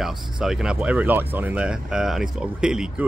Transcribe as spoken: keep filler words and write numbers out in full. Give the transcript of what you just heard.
House, so he can have whatever he likes on in there, uh, and he's got a really good